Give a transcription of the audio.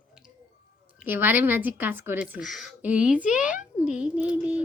এবারে ম্যাজিক কাজ করেছে। এই যে নেই নেই নেই।